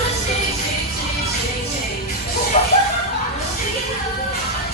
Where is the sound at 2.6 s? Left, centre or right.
Left.